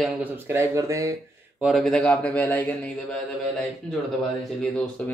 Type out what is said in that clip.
Channel को subscribe कर दें और अभी तक आपने बेल आइकन नहीं दबाया तो बेल आइकन जरूर दबा दें। चलिए दोस्तों।